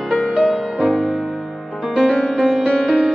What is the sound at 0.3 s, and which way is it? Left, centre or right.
Music, centre.